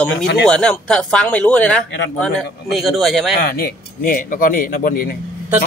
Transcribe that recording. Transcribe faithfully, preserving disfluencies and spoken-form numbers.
มันมีรั่วนะถ้าฟังไม่รู้เลยนะ นี่ก็ด้วยใช่ไหม อ่านี่นี่แล้วก็นี่นะบนอีกนี่